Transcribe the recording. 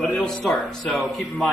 But it'll start, so keep in mind.